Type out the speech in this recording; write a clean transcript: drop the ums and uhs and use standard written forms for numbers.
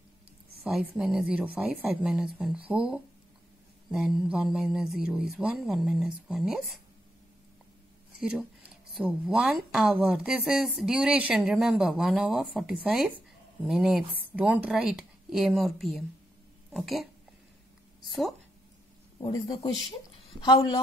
5 minus 0, 5, 5 minus 1, 4. Then 1 minus 0 is 1, 1 minus 1 is 0. So 1 hour, this is duration, remember, 1 hour 45 minutes. Don't write AM or PM. Okay. So what is the question? How long?